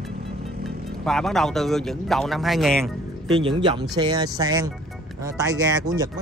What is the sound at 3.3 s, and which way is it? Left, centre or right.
Speech, centre.